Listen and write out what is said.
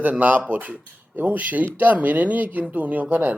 না পচে, এবং সেইটা মেনে নিয়ে কিন্তু উনি ওখানে।